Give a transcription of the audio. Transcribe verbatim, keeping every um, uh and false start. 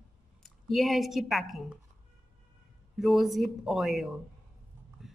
ये है इसकी packing, rose hip oil.